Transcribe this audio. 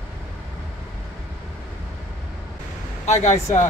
Hi guys,